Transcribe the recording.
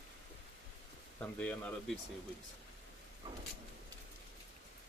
Там, де я народився і виріс.